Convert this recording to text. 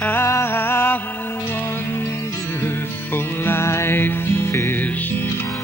How wonderful life is.